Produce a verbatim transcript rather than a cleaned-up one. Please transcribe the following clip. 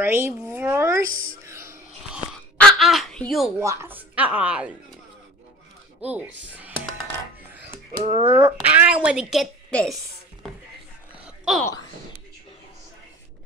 Reverse. Ah, uh-uh, you lost. Ah, uh-uh. Lose. I want to get this. Oh.